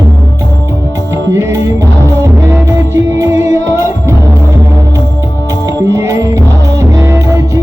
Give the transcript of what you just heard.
येई माहेरची आठवण, येई माहेरची.